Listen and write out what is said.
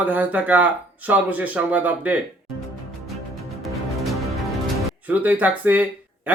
আমাদের হাতে থাকা সর্বশেষ সংবাদ আপডেট। শুরুতেই থাকছে।